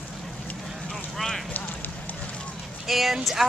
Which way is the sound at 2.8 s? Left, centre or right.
Centre.